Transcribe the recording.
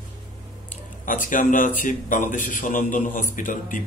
আজকে আমরা আছি বাংলাদেশের স্বনামধন্য হসপিটাল।